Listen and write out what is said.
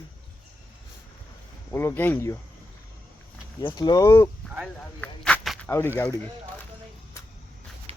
ઓલો ક્યાં ગયો? યસ લો, આવડી ગઈ, આવડી ગઈ.